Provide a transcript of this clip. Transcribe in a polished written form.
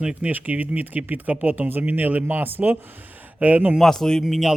Книжки відмітки під капотом, замінили масло. Ну, масло міняли.